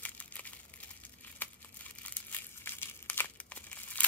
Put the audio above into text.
(no speech)